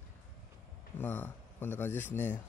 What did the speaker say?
まあ、こんな感じですね。